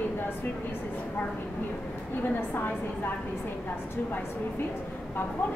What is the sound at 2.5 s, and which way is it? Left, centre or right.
Speech, left.